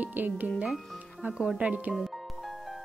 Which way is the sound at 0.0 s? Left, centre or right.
Right.